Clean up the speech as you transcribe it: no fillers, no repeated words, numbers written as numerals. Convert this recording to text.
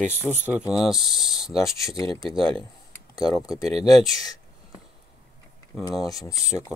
Присутствует у нас даже 4 педали. Коробка передач. Ну, в общем, все.